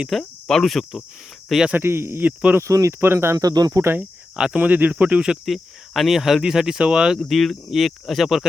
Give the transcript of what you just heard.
इथं पाडू शकतो. तर यासाठी इथपासून इथपर्यंत अंतर 2 फूट आहे, आतमध्ये 1.5 फूट येऊ शकते आणि हळदीसाठी 1.25, 1.5, 1 अशा प्रकारे.